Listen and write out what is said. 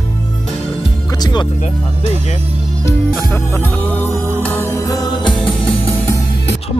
끝인 것 같은데? 안 돼 이게.